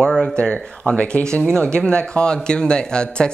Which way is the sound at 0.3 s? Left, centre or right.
Left.